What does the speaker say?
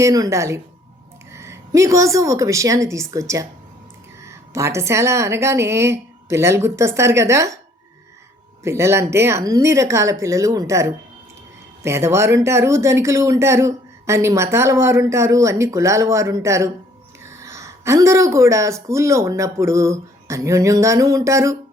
నేనుండాలి. మీకోసం ఒక విషయాన్ని తీసుకొచ్చా. పాఠశాల అనగానే పిల్లలు గుర్తొస్తారు కదా. పిల్లలంటే అన్ని రకాల పిల్లలు ఉంటారు. పేదవారు ఉంటారు, ధనికులు ఉంటారు, అన్ని మతాల వారు ఉంటారు, అన్ని కులాల వారు ఉంటారు. అందరూ కూడా స్కూల్లో ఉన్నప్పుడు అన్యోన్యంగానూ ఉంటారు.